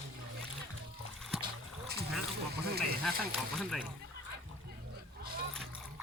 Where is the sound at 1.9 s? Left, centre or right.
Right.